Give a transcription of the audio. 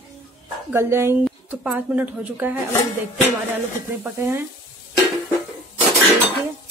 गल जाएंगे। तो 5 मिनट हो चुका है। अब हम देखते हैं हमारे आलू कितने पके हैं। देखिए।